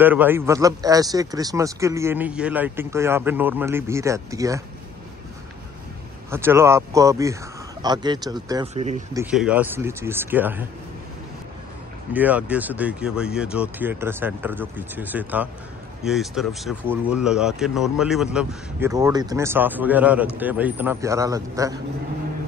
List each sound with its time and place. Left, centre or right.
0.0 s a man's voice: centre
6.3 s a man's voice: centre
9.2 s speech: centre
12.1 s a man's voice: centre